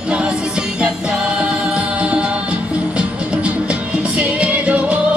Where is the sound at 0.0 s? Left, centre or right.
Centre.